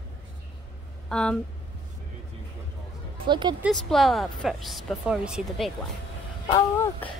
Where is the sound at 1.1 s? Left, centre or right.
Centre.